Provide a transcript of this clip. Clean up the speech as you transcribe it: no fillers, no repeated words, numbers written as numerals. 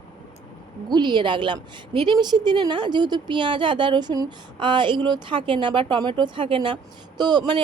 গুলিয়ে রাখলাম। নিরামিষের দিনে না যেহেতু পেঁয়াজ, আদা, রসুন এগুলো থাকে না বা টমেটো থাকে না, তো মানে।